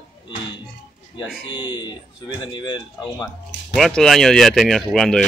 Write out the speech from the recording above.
y así subir de nivel aún más. ¿Cuántos años ya tenías jugando?